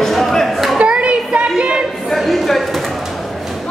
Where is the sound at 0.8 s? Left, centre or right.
Right.